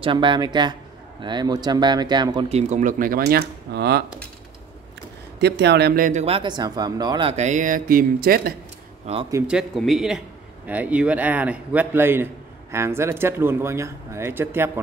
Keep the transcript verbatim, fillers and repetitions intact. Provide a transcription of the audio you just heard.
Trăm ba mươi k. Đấy, một trăm ba mươi k một con kìm cộng lực này các bác nhá. Đó. Tiếp theo là em lên cho các bác cái sản phẩm đó là cái kìm chết này. Đó, kìm chết của Mỹ này. Đấy, u ét a này, Wesley này, hàng rất là chất luôn các bác nhá. Đấy, chất thép của